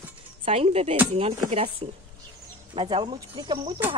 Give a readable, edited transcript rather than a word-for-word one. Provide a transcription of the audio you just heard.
Saindo bebezinho, olha que gracinha. Mas ela multiplica muito rápido.